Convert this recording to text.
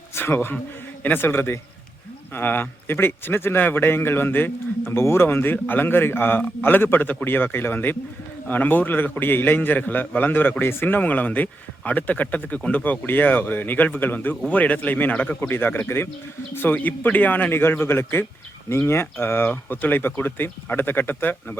So என்ன சொல்கிறது, இப்படி சின்ன சின்ன விடயங்கள் வந்து நம்ம ஊரை வந்து அழகுபடுத்தக்கூடிய வகையில் வந்து நம்ம ஊரில் இருக்கக்கூடிய இளைஞர்களை, வளர்ந்து வரக்கூடிய சின்னவங்களை வந்து அடுத்த கட்டத்துக்கு கொண்டு போகக்கூடிய ஒரு நிகழ்வுகள் வந்து ஒவ்வொரு இடத்துலையுமே நடக்கக்கூடியதாக இருக்குது. ஸோ இப்படியான நிகழ்வுகளுக்கு நீங்கள் ஒத்துழைப்பை கொடுத்து அடுத்த கட்டத்தை நம்ம.